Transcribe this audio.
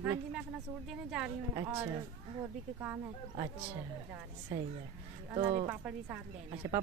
हाँ जी, मैं अपना सूट देने जा रही हूँ। अच्छा। और भी कोई काम है। अच्छा, तो जा रहे हैं। सही है। तो पापड़ भी साथ लेने। अच्छा।